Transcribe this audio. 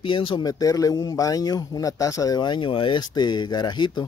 Pienso meterle un baño, una taza de baño a este garajito.